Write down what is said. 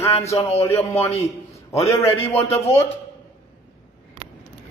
Hands on all your money. All you ready want to vote?